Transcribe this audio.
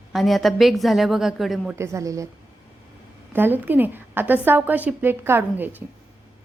आणि आता बेक झाल्या बघा, केवढे मोठे झालेले आहेत. झालेत की नाही? आता सावकाशी प्लेट काढून घ्यायची.